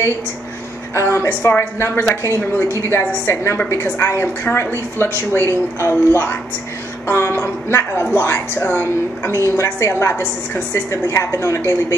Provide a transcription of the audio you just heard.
As far as numbers, I can't even really give you guys a set number because I am currently fluctuating a lot. Not a lot. I mean, when I say a lot, this is consistently happening on a daily basis.